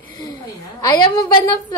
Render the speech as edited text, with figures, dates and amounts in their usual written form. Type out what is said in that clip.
Ayaw mo ba ng